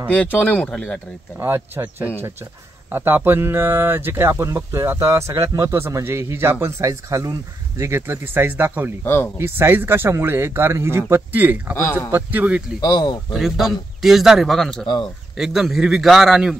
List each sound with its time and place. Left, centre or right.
0.1 s speech: left
1.4 s speech: right
4.3 s speech: right
5.7 s speech: right
6.9 s speech: right
7.9 s speech: right
9.0 s a man's voice: left
9.4 s speech: right
11.7 s a man's voice: left
12.1 s a man's voice: right
12.8 s speech: left
13.3 s a man's voice: centre
15.3 s a man's voice: centre